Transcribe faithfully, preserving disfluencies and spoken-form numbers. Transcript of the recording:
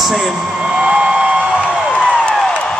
Same.